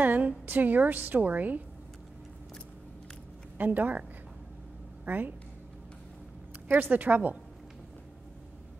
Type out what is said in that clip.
To your story and dark, right? Here's the trouble.